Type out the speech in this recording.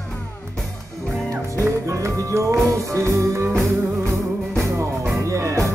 Take a look at yourself. Oh, yeah.